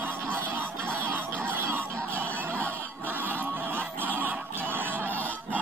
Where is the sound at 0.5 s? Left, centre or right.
Right.